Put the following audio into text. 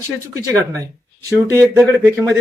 अतिशय चुकीची घटना आहे. शेवटी एक दगडफेकीमध्ये.